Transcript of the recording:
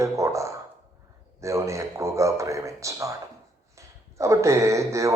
కూడా దేవుని ఎక్కువగా ప్రేమించినాడు. కాబట్టి దేవుడు.